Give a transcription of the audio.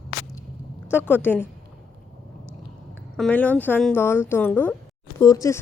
ತಕ್ಕೋತೀನಿ. ಆಮೇಲೆ ಒಂದು ಸಣ್ಣ ಬೌಲ್ ತೊಗೊಂಡು ಪೂರ್ತಿ.